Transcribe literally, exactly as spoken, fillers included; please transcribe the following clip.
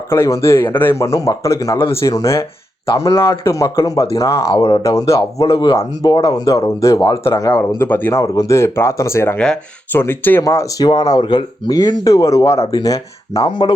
மக்களை வந்து என்டர்டைன் பண்ணும், மக்களுக்கு நல்லது செய்யணும்னு தமிழ்நாட்டு மக்களும் பார்த்தீங்கன்னா அவர்கிட்ட வந்து அவ்வளவு அன்போடு வந்து அவரை வந்து வாழ்த்துறாங்க. அவரை வந்து பார்த்தீங்கன்னா அவருக்கு வந்து பிரார்த்தனை செய்கிறாங்க. ஸோ நிச்சயமாக சிவானா அவர்கள் மீண்டு வருவார் அப்படின்னு நம்மளும்.